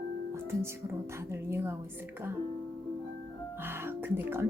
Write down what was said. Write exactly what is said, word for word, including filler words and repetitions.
어떤 식으로 다들 이어가고 있을까? 아, 근데 깜.